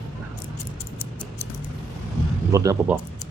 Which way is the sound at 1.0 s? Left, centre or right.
Centre.